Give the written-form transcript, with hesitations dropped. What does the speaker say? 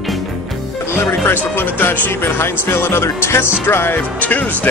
Liberty Chrysler Plymouth Dodge Jeep in Hinesville, another test drive Tuesday.